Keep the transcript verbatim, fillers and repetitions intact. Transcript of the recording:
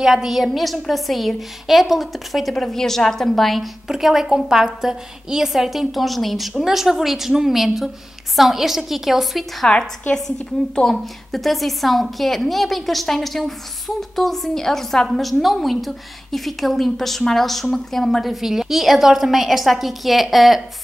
A dia, mesmo para sair. É a paleta perfeita para viajar também, porque ela é compacta e a sério tem tons lindos. Os meus favoritos no momento são este aqui, que é o Sweetheart, que é assim tipo um tom de transição, que é, nem é bem castanho, mas tem um fundo tomzinho arrosado, mas não muito, e fica limpo a esfumar, ela esfuma que é uma maravilha. E adoro também esta aqui, que é a